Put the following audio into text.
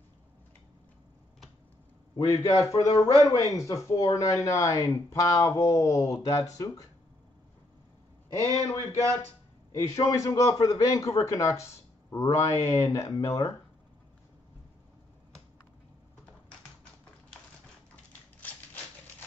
We've got for the Red Wings, the 499, Pavel Datsyuk. And we've got a Show Me Some Glove for the Vancouver Canucks, Ryan Miller.